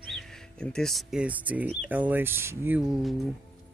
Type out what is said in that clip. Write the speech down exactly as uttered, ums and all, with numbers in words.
And this is the L S U.